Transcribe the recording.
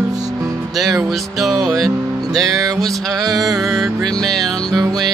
There was joy, there was hurt. Remember when.